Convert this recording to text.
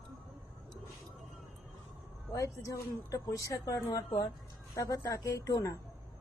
Wipes যখন মুখটা পরিষ্কার করা নেওয়ার পর তারপর তাকে টোনার।